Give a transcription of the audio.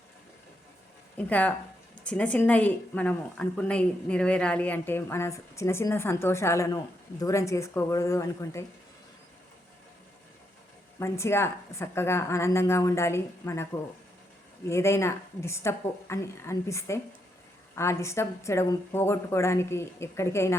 ఇంకా చిన్న చిన్నవి మనము అనుకున్నవి నెరవేరాలి అంటే మన చిన్న చిన్న సంతోషాలను దూరం చేసుకోకూడదు అనుకుంటే మంచిగా చక్కగా ఆనందంగా ఉండాలి. మనకు ఏదైనా డిస్టర్బ్ అని అనిపిస్తే ఆ డిస్టర్బ్ పోగొట్టుకోవడానికి ఎక్కడికైనా.